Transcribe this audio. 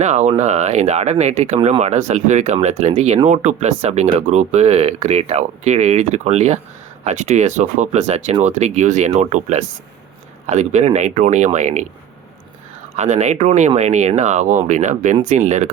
என்ன ஆகும்னா, இந்த அடர் நைட்ரிக் அமிலம் அடர் சல்ஃபியூரிக் அமிலத்துலேருந்து NO2+ அப்படிங்கிற குரூப்பு கிரியேட் ஆகும். கீழே எழுதியிருக்கோம் இல்லையா, H2SO4 plus HNO3 gives NO2+. அதுக்கு பேர் நைட்ரோனியம் அயனி. அந்த நைட்ரோனியம் அயனி என்ன ஆகும் அப்படின்னா, பென்சீனில் இருக்க.